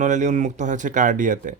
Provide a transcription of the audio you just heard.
উন্মুক্ত হয়েছে কার্ডিয়াতে।